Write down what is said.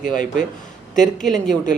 வாய்ப்பு. தெற்கு இலங்கையை ஒட்டியுள்ள.